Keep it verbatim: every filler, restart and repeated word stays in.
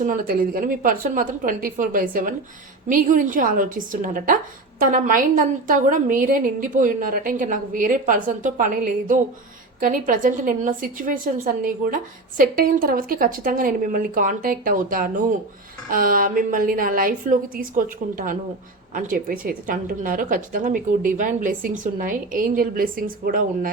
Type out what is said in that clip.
తెలియదు కానీ మీ పర్సన్ మాత్రం twenty four by seven మీ గురించి ఆలోచిస్తున్నారట. తన మైండ్ అంతా కూడా మీరే నిండిపోయి ఉన్నారట. ఇంకా నాకు వేరే పర్సన్తో పని లేదు, కానీ ప్రజెంట్ నేనున్న సిచ్యువేషన్స్ అన్నీ కూడా సెట్ అయిన తర్వాతకి ఖచ్చితంగా నేను మిమ్మల్ని కాంటాక్ట్ అవుతాను, మిమ్మల్ని నా లైఫ్లోకి తీసుకొచ్చుకుంటాను అని చెప్పేసి అయితే అంటున్నారు. ఖచ్చితంగా మీకు డివైన్ బ్లెస్సింగ్స్ ఉన్నాయి, ఏంజల్ బ్లెస్సింగ్స్ కూడా ఉన్నాయి.